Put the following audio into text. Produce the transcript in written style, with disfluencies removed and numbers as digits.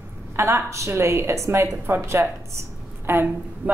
And actually, it's made the project